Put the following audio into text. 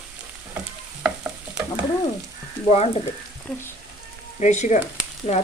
అప్పుడు బాగుంటుంది ఫ్రెష్గా.